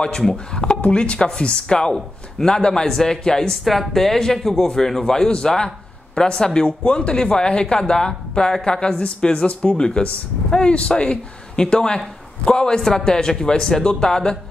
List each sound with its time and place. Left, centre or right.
0.0 s a man's voice: centre
0.7 s a man's voice: left
3.6 s a man's voice: centre